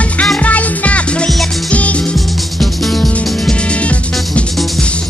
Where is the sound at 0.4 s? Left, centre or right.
Left.